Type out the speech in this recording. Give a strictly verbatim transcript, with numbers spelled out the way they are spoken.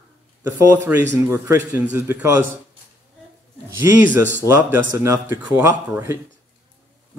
The fourth reason we're Christians is because Jesus loved us enough to cooperate.